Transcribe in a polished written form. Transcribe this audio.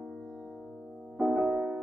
(no speech)